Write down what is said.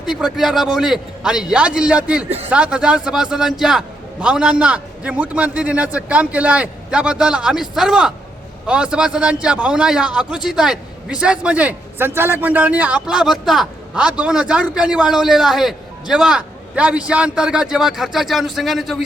ती प्रक्रिया राबवली आणि या जिल्ह्यातील 7000 सभासदांच्या भावनांना जे मूठमंत्री देण्याचं काम केलं आहे, त्याबद्दल आम्ही सर्व सभासदांच्या भावना ह्या आक्रोशित आहेत. विशेष म्हणजे संचालक मंडळाने आपला भत्ता हा 2000 रुपयांनी वाढवलेला आहे. जेव्हा त्या विषयाअंतर्गत जेव्हा खर्चाच्या अनुषंगाने जो